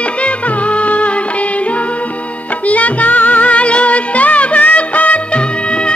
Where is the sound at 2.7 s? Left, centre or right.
Left.